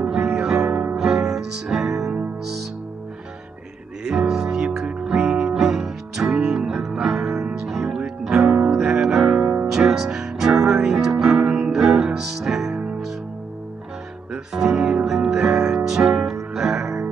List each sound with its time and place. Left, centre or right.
0.0 s music: centre
4.0 s music: centre
11.4 s music: right
11.7 s music: centre
14.3 s music: centre